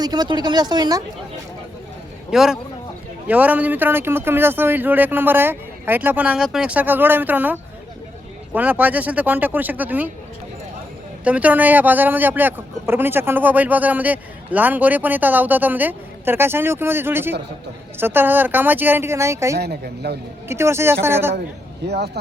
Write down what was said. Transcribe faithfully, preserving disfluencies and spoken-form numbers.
किंमत थोडी कमी जास्त होईल ना व्यवहार व्यवहारामध्ये मित्रांनो किंमत कमी जास्त होईल. जोड एक नंबर आहे. हाईटला पण अंगात पण एकसारखा जोड आहे मित्रांनो. कोणाला पाहिजे असेल तर कॉन्टॅक्ट करू शकता तुम्ही. तर मित्रांनो, या बाजारामध्ये आपल्या क- परभणीच्या खंडोबा बैल बाजारामध्ये लहान गोरे पण येतात अवदातामध्ये. तर काय सांगली हो किंमत आहे जोडीची? सत्तर हजार. कामाची गॅरंटी नाही काही? नाही नाही, काही लावली. किती वर्षाची असताना आता? हे असताना.